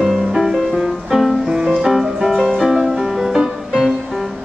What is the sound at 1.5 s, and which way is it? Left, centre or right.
Music, right.